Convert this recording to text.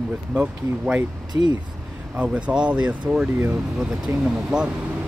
With milky white teeth, with all the authority of the kingdom of love.